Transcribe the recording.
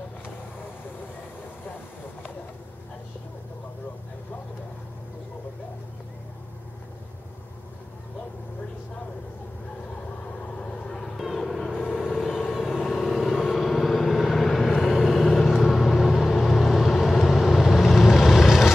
Constellation is Cassiopeia, and she was the mother of Andromeda, who's over there. Look, pretty stars.